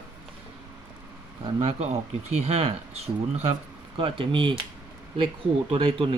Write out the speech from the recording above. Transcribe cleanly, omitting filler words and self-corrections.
ผ่านมาก็ออกอยู่ที่ 50 นะครับ ก็จะมี เลขคู่ตัวใดตัวหนึ่ง